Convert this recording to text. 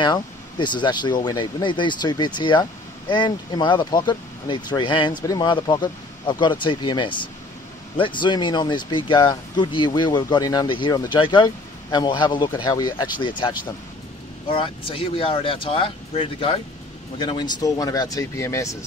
Now, this is actually all we need. We need these two bits here, and in my other pocket, I need three hands, but in my other pocket, I've got a TPMS. Let's zoom in on this big Goodyear wheel we've got in under here on the Jayco, and we'll have a look at how we actually attach them. All right, so here we are at our tyre, ready to go. We're going to install one of our TPMSs.